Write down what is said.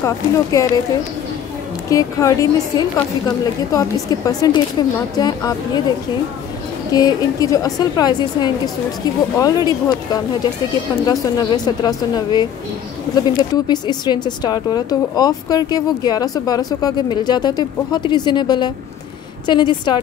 काफ़ी लोग कह रहे थे कि खाड़ी में सेल काफ़ी कम लगी है, तो आप इसके परसेंटेज पे मत जाएं। आप ये देखें कि इनकी जो असल प्राइसेस हैं इनके सूट्स की वो ऑलरेडी बहुत कम है, जैसे कि 1590, 1790, मतलब इनका 2 पीस इस रेंज से स्टार्ट हो रहा है, तो ऑफ करके वो 1100-1200 का अगर मिल जाता है तो बहुत रीज़नेबल है। चलें जी स्टार्ट।